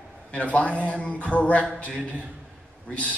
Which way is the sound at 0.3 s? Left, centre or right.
Left.